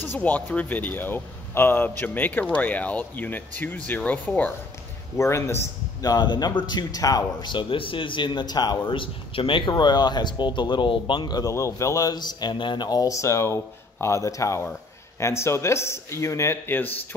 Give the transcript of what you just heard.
This is a walkthrough video of Jamaica Royale Unit 204. We're in the number 2 tower. So this is in the towers. Jamaica Royale has both the little villas and then also the tower. And so this unit is